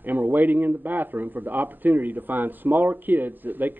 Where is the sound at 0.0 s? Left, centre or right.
Right.